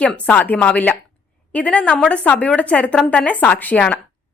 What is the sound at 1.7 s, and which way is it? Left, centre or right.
A woman's voice, left.